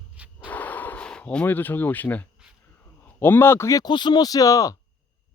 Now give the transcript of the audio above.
어머니도 저기 오시네. 엄마, 그게 코스모스야.